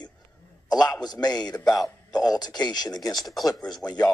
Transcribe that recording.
A lot was made about the altercation against the Clippers when y'all